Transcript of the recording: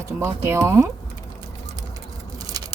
좀 먹을게요.